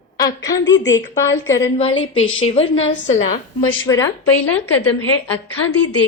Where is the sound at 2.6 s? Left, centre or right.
Left.